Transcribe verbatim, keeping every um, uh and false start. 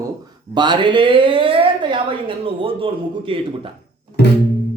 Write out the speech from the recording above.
ಬಾರೇಲೇ ಅಂತ ಯಾವಾಗ ಹಿಂಗನ್ನು ಓದ್ದೋಳು ಮುಖಕ್ಕೆ ಇಟ್ಬಿಟ್ಟ.